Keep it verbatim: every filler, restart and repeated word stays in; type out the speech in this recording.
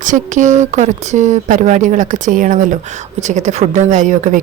ഉച്ചയ്ക്ക് കുറച്ച് പരിപാടികളൊക്കെ ചെയ്യണമല്ലോ. ഉച്ചക്കത്തെ ഫുഡും കാര്യമൊക്കെ.